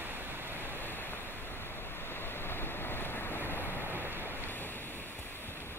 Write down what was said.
(no speech)